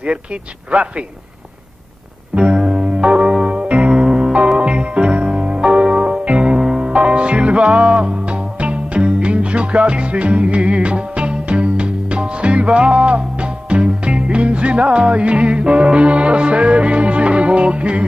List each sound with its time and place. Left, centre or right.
0.0 s speech: right
2.3 s music: right